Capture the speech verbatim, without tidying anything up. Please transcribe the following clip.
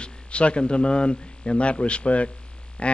Second to none in that respect.